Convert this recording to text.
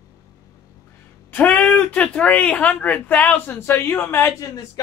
200,000 to 300,000. So you imagine this